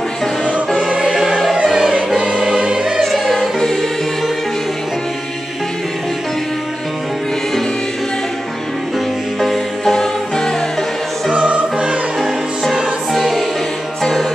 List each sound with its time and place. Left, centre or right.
0.8 s music: centre
2.4 s choir: centre
3.0 s music: centre
3.3 s music: centre
9.4 s music: centre
11.3 s music: right
12.2 s music: centre